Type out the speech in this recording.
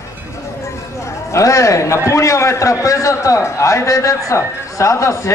Е, напуниме трапезата. Айде, деца, сега да се.